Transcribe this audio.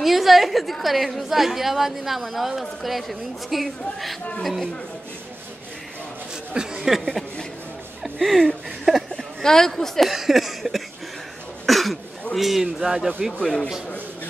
Niba uzajya kuzikoresha, uzagira abandi inama nabo bazikoreshe, ni nziza. Nawe kuseka. Iyi nzajya kuyikoresha.